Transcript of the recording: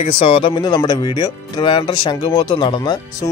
സ്വാഗതം. ഇന്ന് നമ്മുടെ വീഡിയോ ട്രിവാൻഡ്രം ശംഖുമുഖത്ത് നടന്ന